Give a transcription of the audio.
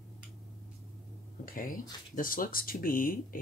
Okay, this looks to be